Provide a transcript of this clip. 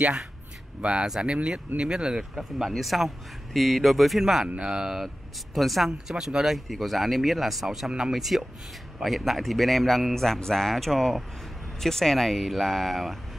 Và giá niêm yết là các phiên bản như sau. Thì đối với phiên bản thuần xăng trước mắt chúng ta đây thì có giá niêm yết là 650 triệu. Và hiện tại thì bên em đang giảm giá cho chiếc xe này là